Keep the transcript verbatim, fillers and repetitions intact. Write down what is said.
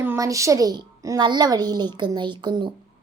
മനുഷ്യരെ നല്ല വഴിയിലേക്ക് നയിക്കുന്നു.